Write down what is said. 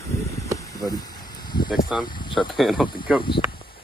Buddy, next time, try paying off the coach.